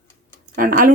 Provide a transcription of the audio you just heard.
কারণ আলু।